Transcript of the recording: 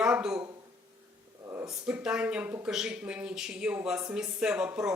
Раду з питанням: покажіть мені, чи є у вас місцева.